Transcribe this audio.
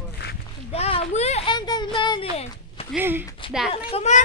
Да, мы эндермены. Да.